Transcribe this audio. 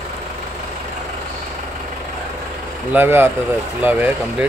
ஃபுல்லாகவே ஆர்ட்டு தான், ஃபுல்லாகவே கம்ப்ளீட்.